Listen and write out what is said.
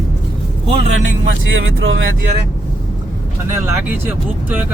ફૂલ રનિંગમાં છીએ મિત્રો અમે અત્યારે, અને લાગી છે ભૂખ તો એક.